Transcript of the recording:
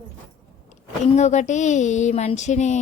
ఇంకొకటి ఈ మనిషిని.